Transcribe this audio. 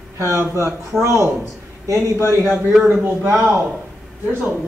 Have Crohn's? Anybody have irritable bowel? There's a